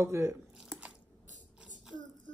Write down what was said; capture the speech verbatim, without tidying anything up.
Good.